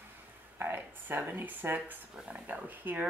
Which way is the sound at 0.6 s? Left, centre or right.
Right.